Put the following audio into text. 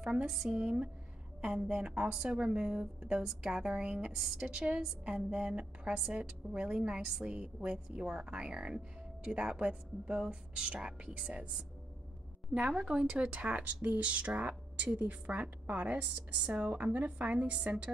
From the seam, and then also remove those gathering stitches and then press it really nicely with your iron. Do that with both strap pieces. Now we're going to attach the strap to the front bodice. So I'm going to find the center.